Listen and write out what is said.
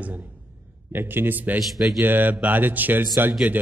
یکی نیست بهش بگه بعد 40 سال.